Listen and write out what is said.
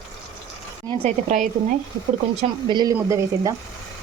Onions అయితే fry అవుతున్నాయి. ఇప్పుడు కొంచెం వెల్లుల్లి ముద్ద వేసేద్దాం.